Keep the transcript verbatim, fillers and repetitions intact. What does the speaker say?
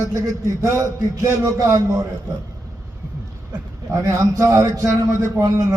घातलं की तिथं तिथले लोक अंगावर येतात आणि आमचा आरक्षणामध्ये कोणाला.